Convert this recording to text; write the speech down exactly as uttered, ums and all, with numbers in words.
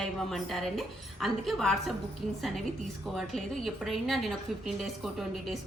ఇవ్వమంటారండి. అందుకే WhatsApp bookings అనేవి తీసుకోవట్లేదు. ఎప్పుడైనా నేను ఒక ఫిఫ్టీన్ డేస్కో ట్వంటీ డేస్.